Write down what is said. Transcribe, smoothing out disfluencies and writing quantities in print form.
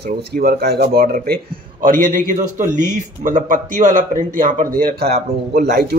उसकी वर्क आएगा बॉर्डर पे। और ये देखिए दोस्तों लीफ मतलब पत्ती वाला प्रिंट यहाँ पर दे रखा है आप लोगों को, लाइट।